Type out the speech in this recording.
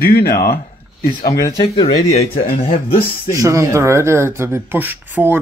Do now is I'm going to take the radiator and have this thing. Shouldn't the radiator be pushed forward?